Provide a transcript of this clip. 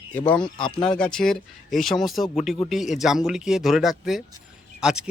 এবং আপনার গাছের এই সমস্ত গুটি গুটি এই জামগুলিকে ধরে রাখতে আজকে।